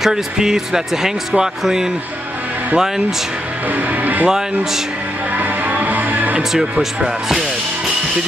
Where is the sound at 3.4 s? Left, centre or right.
Right.